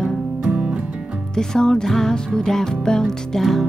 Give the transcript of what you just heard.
This old house would have burnt down.